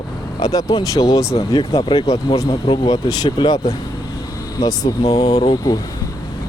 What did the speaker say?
А де тонші лози, їх, наприклад, можна пробувати щепляти наступного року.